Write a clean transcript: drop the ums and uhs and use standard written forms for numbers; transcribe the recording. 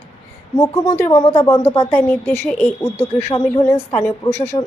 মুখ্যমন্ত্রী মমতা বন্দ্যোপাধ্যায়ের নির্দেশে এই উদ্যোগে সামিল হলেন স্থানীয় প্রশাসন।